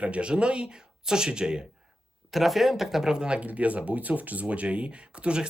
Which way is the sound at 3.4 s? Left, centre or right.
Right.